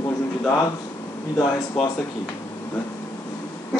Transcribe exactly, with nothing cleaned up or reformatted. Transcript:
Conjunto de dados e dá a resposta aqui, né?